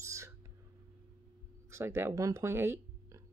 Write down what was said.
Looks like that 1.8.